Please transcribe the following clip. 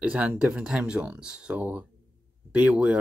It's on different time zones, so be aware.